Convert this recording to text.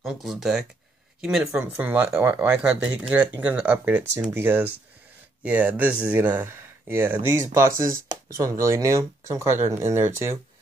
Uncle's deck. He made it from my card, but you're gonna upgrade it soon because, yeah, this is gonna, yeah, these boxes, this one's really new. Some cards are in there too.